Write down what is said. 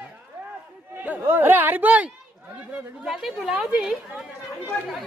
अरे आरिफ भाई जल्दी बुलाओ जी।